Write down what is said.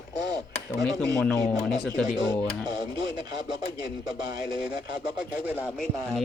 ก็ ตรงนี้คือ mono นี่สเตอริโอนะฮะ หอมด้วยนะครับ แล้วก็เย็นสบายเลยนะครับ แล้วก็ใช้เวลาไม่นาน อันนี้